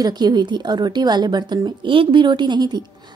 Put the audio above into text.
रखी हुई थी और रोटी वाले बर्तन में एक भी रोटी नहीं थी।